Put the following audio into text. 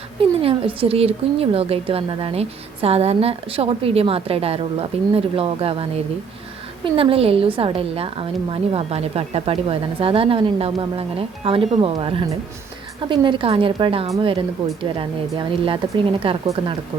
പിന്നെ ഞാൻ ഒരു ചെറിയൊരു കുഞ്ഞു വ്ളോഗായിട്ട് വന്നതാണ്. സാധാരണ ഷോർട്ട് വീഡിയോ മാത്രമേ ഇടാറുള്ളൂ. അപ്പോൾ ഇന്നൊരു വ്ളോഗാവാന്ന് കരുതി. പിന്നെ നമ്മൾ ലെല്ലൂസ് അവിടെ ഇല്ല, അവൻ ഉമ്മാനി ബാബാനെ ഇപ്പോൾ അട്ടപ്പാടി പോയതാണ്. സാധാരണ അവനുണ്ടാകുമ്പോൾ നമ്മളങ്ങനെ അവന്റെ ഒപ്പം പോവാറാണ്. അപ്പോൾ ഇന്നൊരു കാഞ്ഞിരപ്പുഴ ഡാം വരെ ഒന്ന് പോയിട്ട് വരാമെന്ന് കരുതി. അവനില്ലാത്തപ്പോഴിങ്ങനെ കറക്കമൊക്കെ നടക്കുള്ളൂ.